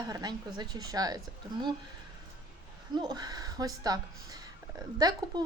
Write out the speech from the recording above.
Гарненько зачищається. Тому, ну, ось так. Де купувала?